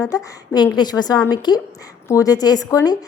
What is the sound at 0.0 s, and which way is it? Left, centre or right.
A woman's voice, centre.